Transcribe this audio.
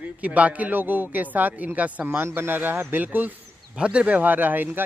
कि बाकी लोगों के साथ इनका सम्मान बना रहा है, बिल्कुल भद्र व्यवहार रहा है इनका।